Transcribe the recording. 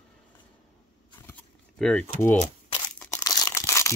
Very cool.